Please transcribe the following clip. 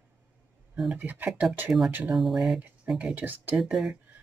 And if you've picked up too much along the way, I think I just did there,